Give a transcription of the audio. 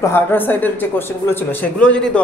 harder সাইডের যে কোশ্চেনগুলো ছিল সেগুলো যদি